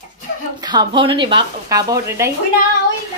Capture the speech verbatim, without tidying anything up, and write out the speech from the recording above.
Kabaw na di ba? Kabaw rin day. Uy na, uy.